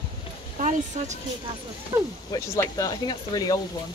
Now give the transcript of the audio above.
That is such a cute castle. Which is like the, I think that's the really old one.